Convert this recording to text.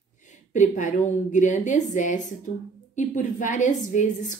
Preparou um grande exército e por várias vezes